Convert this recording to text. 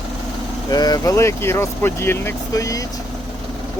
Великий розподільник стоїть.